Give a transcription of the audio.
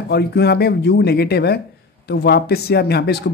और क्यों यहाँ पे u negative है तो वापस से आप यहाँ पे इसको।